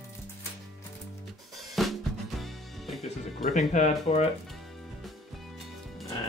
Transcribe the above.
I think this is a gripping pad for it.